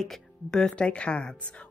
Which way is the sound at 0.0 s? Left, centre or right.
Centre.